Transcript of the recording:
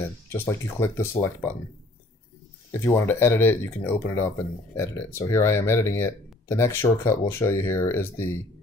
Just like you click the select button. If you wanted to edit it, you can open it up and edit it. So here I am editing it. The next shortcut we'll show you here is the